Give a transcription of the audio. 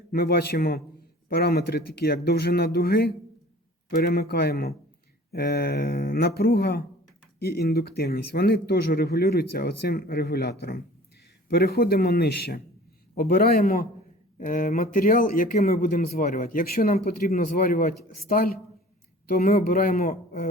Ми бачимо параметри, такі як довжина дуги, перемикаємо напруга і індуктивність. Вони теж регулюються оцим регулятором. Переходимо нижче. Обираємо матеріал, який ми будемо зварювати. Якщо нам потрібно зварювати сталь, то ми обираємо.